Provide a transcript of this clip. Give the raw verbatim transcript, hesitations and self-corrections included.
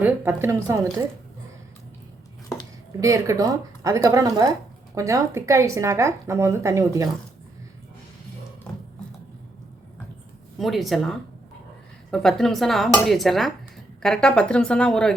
ஒரு பத்து நிமிஷம் வந்துட்டு இப்படியே இருக்கட்டும். அதுக்கப்புறம் நம்ம கொஞ்சம் திக்காயிடுச்சுனாக்கா நம்ம வந்து தண்ணி ஊற்றிக்கலாம். மூடி வச்சிடலாம். ஒரு பத்து நிமிஷம் நான் மூடி வச்சிட்றேன். கரெக்டாக பத்து நிமிஷம் தான் ஊற வைக்கணும்.